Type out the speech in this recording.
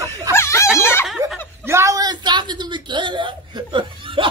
You always talking to me, Kayla.